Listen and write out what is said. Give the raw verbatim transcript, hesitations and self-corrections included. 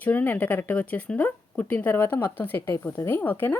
చూడండి ఎంత కరెక్ట్గా వచ్చేసిందో. కుట్టిన తర్వాత మొత్తం సెట్ అయిపోతుంది. ఓకేనా?